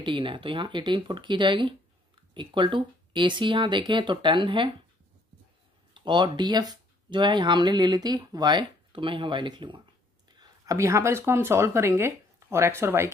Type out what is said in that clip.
18 है, तो यहाँ 18 पुट की जाएगी, equal to AC यहाँ देखें तो 10 है और DF जो है यहाँ हमने ले ली थी y, तो मैं यहाँ y लिख लूँगा। अब यहाँ पर इसको हम सॉल्व करेंगे और x और y।